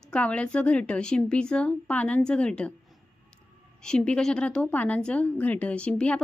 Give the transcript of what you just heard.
कावळ्याचं घरटं, शिंपीचं पानांचं घरटं. शिंपी कशात राहतो? पानांचं घरटं. शिंपी हा.